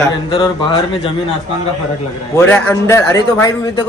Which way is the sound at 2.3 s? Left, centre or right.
Centre.